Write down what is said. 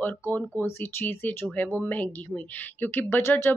और कौन कौन सी चीज़ें जो है वो महंगी हुई, क्योंकि बजट जब